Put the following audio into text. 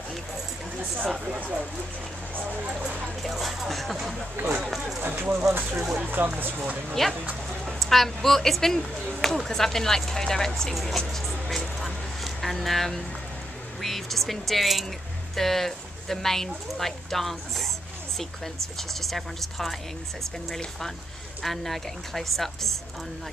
Evil and stuff. Cool. And do you want to run us through what you've done this morning? Yep. Well, it's been cool because I've been like co-directing really, which is really fun. And we've just been doing the main like dance sequence, which is just everyone just partying. So it's been really fun and getting close-ups on like.